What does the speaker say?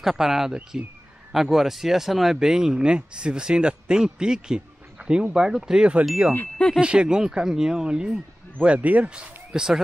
Fica parado aqui. Agora, se essa não é bem, né? Se você ainda tem pique, tem um bar do Trevo ali, ó. Que chegou um caminhão ali, boiadeiro. O pessoal já